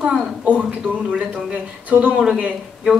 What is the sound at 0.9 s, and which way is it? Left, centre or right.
A man's voice, right.